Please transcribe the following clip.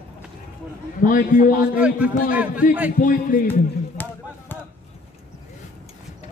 91-85, 6-point lead.